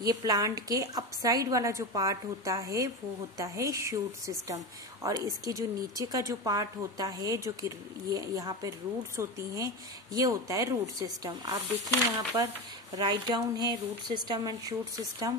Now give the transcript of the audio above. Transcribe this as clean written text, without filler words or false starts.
ये प्लांट के अपसाइड वाला जो पार्ट होता है वो होता है शूट सिस्टम, और इसके जो नीचे का जो पार्ट होता है, जो कि ये यहाँ पे रूट्स होती हैं, ये होता है रूट सिस्टम। आप देखिए यहाँ पर राइट डाउन है root system and shoot system.